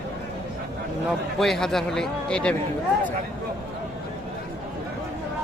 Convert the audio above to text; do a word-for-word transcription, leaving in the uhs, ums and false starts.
নব্বই হাজার হলে এটা বিক্রি করতে চাই।